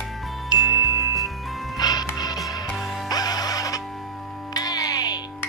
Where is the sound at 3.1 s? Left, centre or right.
Left.